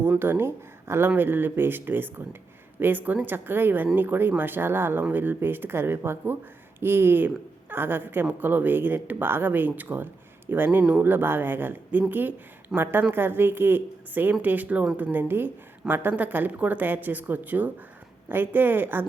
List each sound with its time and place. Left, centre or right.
0.2 s a woman's voice: right